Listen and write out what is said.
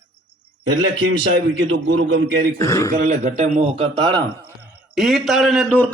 એટલે ખીમ સાહેબ કીધું, ગુરુગમ કેરી કુટી કરેલે ઘટે મોહ કા તાળા, એ તાળાને દૂર.